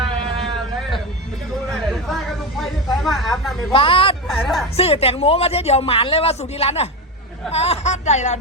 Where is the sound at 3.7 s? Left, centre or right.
Centre.